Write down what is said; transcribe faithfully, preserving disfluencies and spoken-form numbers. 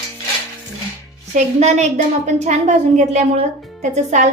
शेंगदाणे एकदम आपण छान भाजून घेतल्यामुळं त्याचं साल.